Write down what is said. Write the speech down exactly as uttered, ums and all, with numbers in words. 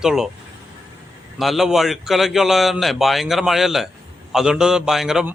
ത്തുള്ളൂ. നല്ല വഴുക്കലൊക്കെ ഉള്ള തന്നെ ഭയങ്കര മഴയല്ലേ, അതുകൊണ്ട് ഭയങ്കര.